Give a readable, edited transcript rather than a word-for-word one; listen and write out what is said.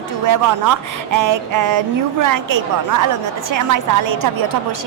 တူပဲပေါ့နော်။အဲ new brand cake ပေါ့နော်အဲ့လိုမျိုးသီချင်းအမိုက်စားလေးထပ်ပြီးတော့ထွက်ဖို့ရှိ။